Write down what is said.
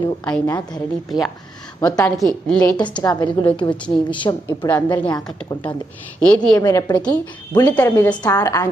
అయిన ధరణి ప్రియ. మొత్తానికి లేటెస్ట్గా వెలుగులోకి వచ్చిన ఈ విషయం ఇప్పుడు అందరినీ ఆకట్టుకుంటోంది. ఏది ఏమైనప్పటికీ బుల్లితెర మీద స్టార్.